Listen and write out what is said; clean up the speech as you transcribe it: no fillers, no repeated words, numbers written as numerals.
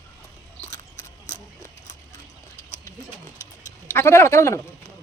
আর কত।